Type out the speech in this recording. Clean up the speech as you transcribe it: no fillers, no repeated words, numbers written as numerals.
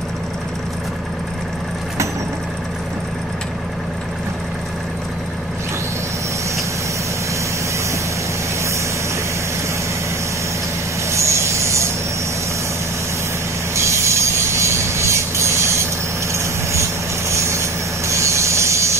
(no speech)